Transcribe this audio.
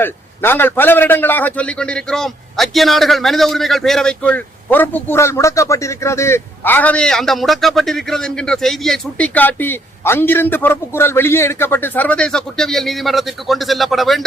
நாங்கள் பல வருடங்களாக சொல்லிக் கொண்டிருக்கிறோம், ஐக்கிய நாடுகள் மனித உரிமைகள் பேரவைக்குள் பொறுப்புக்கூறல் முடக்கப்பட்டிருக்கிறது. ஆகவே அந்த முடக்கப்பட்டிருக்கிறது என்கின்ற செய்தியை சுட்டிக்காட்டி அங்கிருந்து பொறுப்புக்கூறல் வெளியே எடுக்கப்பட்டு சர்வதேச குற்றவியல் நீதிமன்றத்திற்கு கொண்டு செல்லப்பட வேண்டும்.